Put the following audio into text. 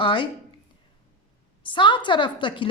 Sağ taraftaki.